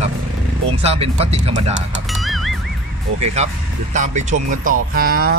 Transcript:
ครับโครงสร้างเป็นพลาสติกธรรมดาครับ โอเคครับเดี๋ยวตามไปชมกันต่อครับ